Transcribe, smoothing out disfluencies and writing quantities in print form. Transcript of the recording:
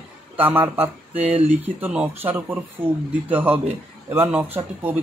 তামার পাত্রে লিখিত নকশার উপর ফুঁক দিতে হবে। এবার নকশাটি পবিত্র।